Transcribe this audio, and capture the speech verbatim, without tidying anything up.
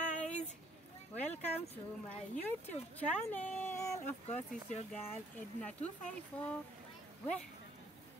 Guys, welcome to my YouTube channel. Of course, it's your girl Edna two five four. Where?